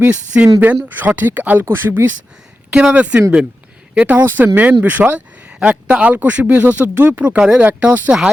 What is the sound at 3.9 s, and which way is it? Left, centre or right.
Speech, right.